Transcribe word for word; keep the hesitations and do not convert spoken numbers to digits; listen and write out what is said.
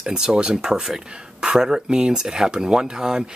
And so is imperfect. Preterite means it happened one time.